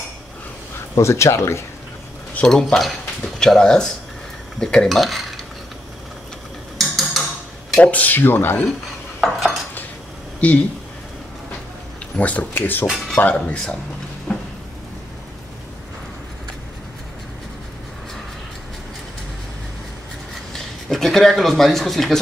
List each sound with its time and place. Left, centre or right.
0.9 s speech: left
2.4 s dishes: centre
3.3 s speech: centre
4.6 s dishes: centre
6.8 s tick-tock: centre
7.8 s speech: left
9.2 s cutlery: centre
10.4 s speech: left
12.2 s speech: left
13.2 s speech: left
14.3 s cupboard open or close: centre
20.5 s speech: centre